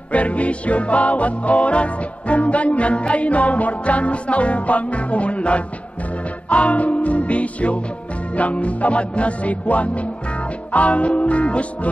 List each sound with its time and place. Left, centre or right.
0.1 s music: left